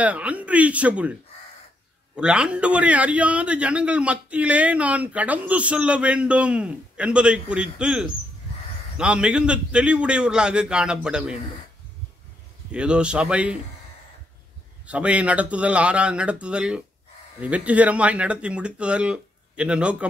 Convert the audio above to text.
Unreachable, ஒரு ஆண்டவரை அறியாத ஜனங்கள் மத்தியிலே நான் கடந்து செல்ல வேண்டும் என்பதை குறித்து நாம் மிகுந்த தெளிவுடையவர்களாக காணப்பட வேண்டும். ஏதோ சபையை நடத்துதல், ஆராதனை நடத்துதல், அதை வெற்றிகரமாய் நடத்தி முடித்துதல் என்ற நோக்கம்.